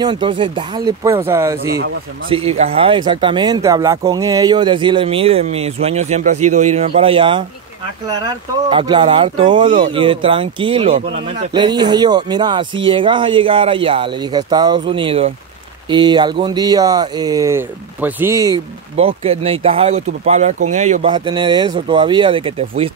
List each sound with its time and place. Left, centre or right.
0.0 s speech: centre
2.2 s speech: right
8.6 s speech: right
18.9 s speech: right